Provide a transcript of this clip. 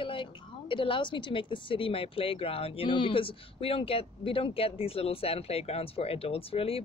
Like it allows me to make the city my playground, you know, because we don't get these little sand playgrounds for adults really.